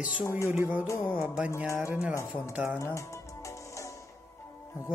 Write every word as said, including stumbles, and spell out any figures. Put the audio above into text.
Adesso io li vado a bagnare nella fontana.